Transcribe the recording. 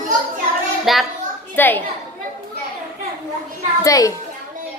That day. Day.